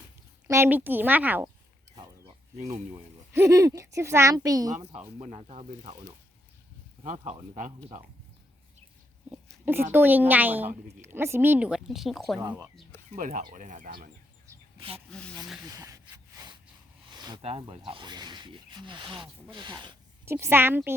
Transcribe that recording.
แมนบิกิมาเถา เฒ่าแล้วบ่ยังหนุ่มอยู่แม่นบ่ 13 ปี มามันเฒ่าบ่หน้าตาเป็นเฒ่าเนาะเฒ่าเฒ่าหน้าตาของเฒ่า มันสิตัวใหญ่ๆมันสิมีหนวดมีขน ว่าบ่บ่เฒ่าเลยหน้าตามัน ครับเรื่องนี้มันสิเฒ่า หน้าตามันบ่เฒ่าเลยเมื่อกี้ พ่อก็บ่ได้เฒ่า 13 ปี